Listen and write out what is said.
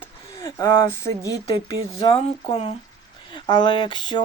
сидіти під замком, але якщо